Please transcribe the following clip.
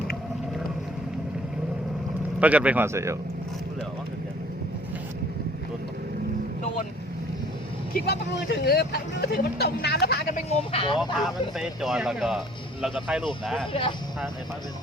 ไปกันไปหอดเสีย เหลือว่าเกิดยัง โดนบ่ โดน คิดว่ามือถือมันจมน้ำแล้วพากันไปงมหา บอกว่าพามันไปจอดแล้วก็ถ่ายรูปนะพาไอ้พาไป